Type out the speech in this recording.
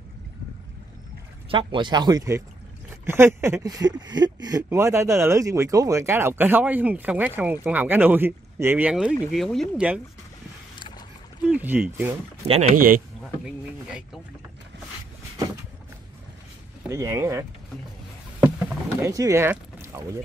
Sóc mà sôi thiệt. Mới tới là lưới chuẩn bị cứu mà cá độc cá đói không ngát không không hòng cá nuôi. Vậy bị ăn lưới nhiều khi không có dính vậy. Cái gì chứ nó. Giải này cái gì? Miếng vậy tốt. Để vàng á hả? Vậy xíu vậy hả? Ồ.